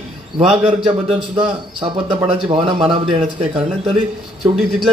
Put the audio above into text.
गुहागरच्या बद्दल सुद्धा सापत्नापणाची भावना मनामध्ये येण्याचं काही कारण नाही. तरी शेवटी तिथल्या.